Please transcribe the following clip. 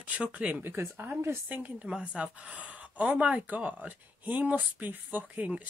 Chuckling because I'm just thinking to myself, oh my god, he must be fucking